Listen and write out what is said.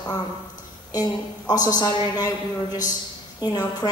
And also Saturday night we were just, you know, praying.